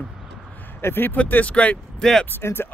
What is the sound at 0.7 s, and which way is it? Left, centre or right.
Speech, left.